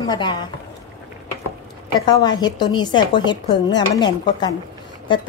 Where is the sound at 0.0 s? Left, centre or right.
Centre.